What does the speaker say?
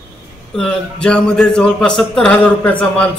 ज्यामध्ये जवळपास 70,000 रुपयाचा माल.